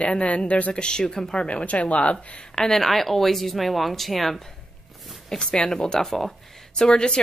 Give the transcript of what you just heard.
And then there's like a shoe compartment, which I love. And then I always use my Longchamp expandable duffel. So we're just here.